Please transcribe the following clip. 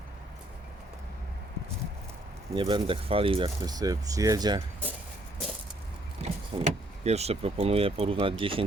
Nie będę chwalił, jak ktoś sobie przyjedzie. Pierwsze proponuję porównać 10.